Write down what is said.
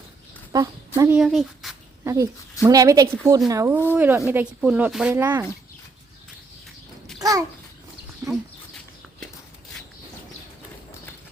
ไป มาพี้ มาพี้ มาพี้ มึงแน่มีแต่ขี้ฝุ่นนะ อุ้ย รถมีแต่ขี้ฝุ่น รถบ่ได้ล้าง ก็